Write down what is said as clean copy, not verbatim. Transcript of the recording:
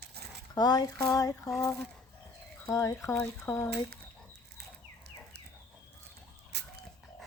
ค่อย ค่อย ค่อย ค่อย ค่อย ค่อย